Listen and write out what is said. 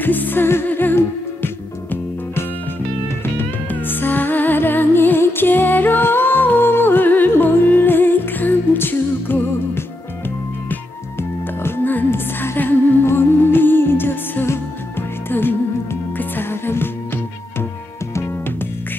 그 사람, 사랑의 괴로움을 몰래 감추고 떠난 사람 못 잊어서 울던 그 사람.